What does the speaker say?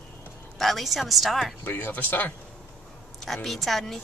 But at least you have a star. But you have a star. That beats out anything.